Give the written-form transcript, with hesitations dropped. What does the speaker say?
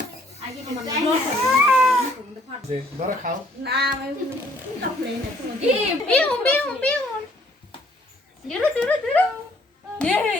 ধরো খাও। না, আমি বিহু বিহু বিহু। দূর দূর দূর।